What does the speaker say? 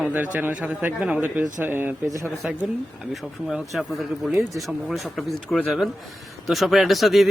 আমাদের চ্যানেলের সাথে থাকবেন, আমাদের পেজের সাথে থাকবেন। আমি সবসময় হচ্ছে আপনাদেরকে বলি যে সম্ভব হলে শপটা ভিজিট করে যাবেন। তো শপের অ্যাড্রেসটা দিয়ে।